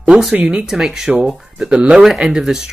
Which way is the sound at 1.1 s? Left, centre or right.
Right.